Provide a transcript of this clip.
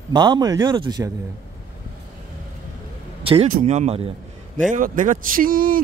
마음을 열어주셔야 돼요. 제일 중요한 말이에요. 내가.